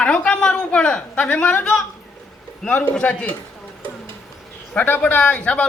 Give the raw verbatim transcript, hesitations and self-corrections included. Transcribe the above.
મારો કામ મારવું પડે, તમે મારો છો મારું સાચી. ફટાફટ આ હિસાબ.